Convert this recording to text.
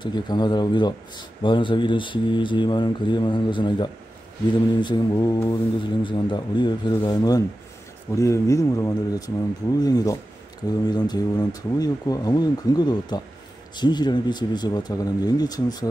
어떻게 강하다라고 믿어. 많은 사람이 이런 식이지만은 그래야만 하는 것은 아니다. 믿음은 인생의 모든 것을 형성한다. 우리의 패러다임은 우리의 믿음으로 만들어졌지만 불행히도 그 믿음 대부분은 터무니없고 아무런 근거도 없다. 진실이라는 빛을 비춰봤다가는 연기처럼.